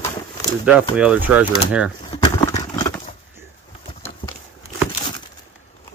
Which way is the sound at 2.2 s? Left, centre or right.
Centre.